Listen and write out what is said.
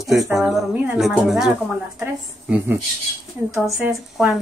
Estaba dormida en la madrugada, como a las 3. Entonces, cuando